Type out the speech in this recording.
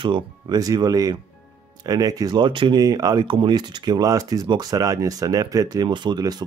Vezivali neki zločini, ali komunističke vlasti zbog saradnje sa neprijateljem osudile su.